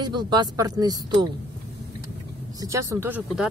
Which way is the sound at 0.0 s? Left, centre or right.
Centre.